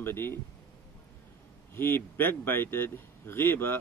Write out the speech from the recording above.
Somebody, he backbited, ghiba,